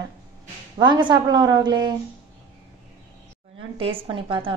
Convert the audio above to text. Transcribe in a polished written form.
வாங்க சாப்பிட்லாம் உறவுகளே. கொஞ்சம் டேஸ்ட் பண்ணி பார்த்தேன்.